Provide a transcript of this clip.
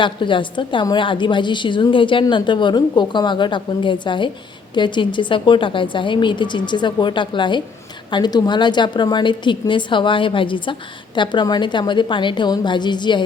लागतो जास्त, त्यामुळे आधी भाजी शिजून घ्यायची आणि नंतर वरून कोकम आगळ टाकून घ्यायचा आहे किंवा चिंचेचा कोळ टाकायचा आहे. मी इथे चिंचेचा कोळ टाकला आहे आणि तुम्हाला ज्याप्रमाणे थिकनेस हवा आहे भाजीचा त्याप्रमाणे त्यामध्ये पाणी ठेवून भाजी जी आहे.